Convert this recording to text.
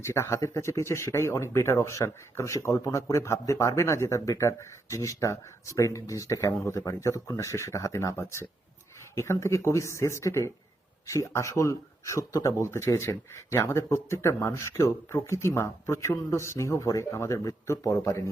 যেটা হাতের কাছে পেয়েছে সেটাই অনেক বেটার অপশন, কারণ সে কল্পনা করে ভাবতে পারবে না যে তার বেটার জিনিসটা, স্প্লেন্ডিড জিনিসটা কেমন হতে পারে, যতক্ষণ না সে সেটা হাতে না পাচ্ছে। এখান থেকে কবি শেষ স্টেটে সেই আসল সত্যটা বলতে চেয়েছেন যে আমাদের প্রত্যেকটা মানুষকেও প্রকৃতি মা প্রচণ্ড স্নেহ ভরে আমাদের মৃত্যুর পরপারে নিয়ে।